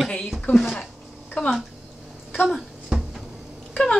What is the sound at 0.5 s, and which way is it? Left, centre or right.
Speech, centre.